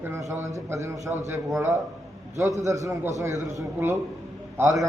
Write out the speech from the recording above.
నిమిషాల నుంచి 10 నిమిషాల సేపు కూడా జ్యోతి దర్శనం కోసం ఎదురు చూపులు. 6.